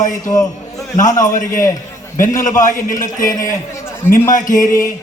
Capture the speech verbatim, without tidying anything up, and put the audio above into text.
ಆಯಿತು. ನಾನು ಅವರಿಗೆ ಬೆನ್ನೆಲುಬಾಗಿ ನಿಲ್ಲುತ್ತೇನೆ. ನಿಮ್ಮ ಕೇರಿ.